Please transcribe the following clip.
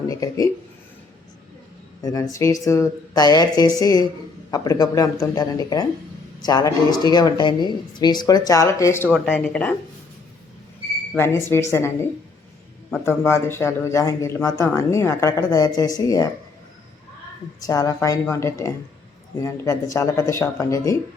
ఇక్కడికి. ఇదిగోండి, స్వీట్స్ తయారు చేసి అప్పటికప్పుడు అమ్ముతుంటారండి ఇక్కడ. చాలా టేస్టీగా ఉంటాయండి. స్వీట్స్ కూడా చాలా టేస్ట్గా ఉంటాయండి ఇక్కడ. ఇవన్నీ స్వీట్సేనండి. మొత్తం బాదుషాలు, జహాంగీర్లు మొత్తం అన్నీ అక్కడక్కడ తయారు చేసి చాలా ఫైన్గా ఉంటాయి. ఇదిగోండి, చాలా పెద్ద షాప్ అండి ఇది.